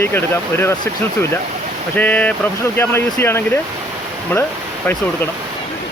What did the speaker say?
എടുക്കാം, ഒരു റെസ്ട്രിക്ഷൻസും ഇല്ല. പക്ഷേ professional camera use ചെയ്യുകയാണെങ്കിൽ നമ്മൾ പൈസ കൊടുക്കണം.